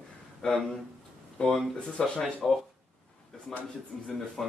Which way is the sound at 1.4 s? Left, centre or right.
Left.